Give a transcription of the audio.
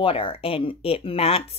Water, and it mats.